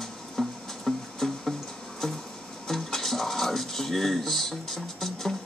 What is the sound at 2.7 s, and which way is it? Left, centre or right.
Music, centre.